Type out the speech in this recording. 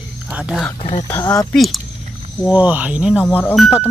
Ada kereta api. Wah, ini nomor 4.